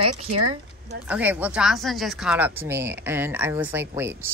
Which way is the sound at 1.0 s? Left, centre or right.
Centre.